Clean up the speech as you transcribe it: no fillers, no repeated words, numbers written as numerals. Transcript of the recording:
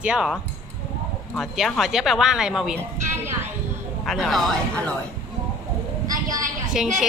เจี๊ยะเหรอ หอเจี๊ยะหอเจี๊ยะแปลว่าอะไรมาวิน อร่อย อร่อย อร่อย อร่อย เชงเช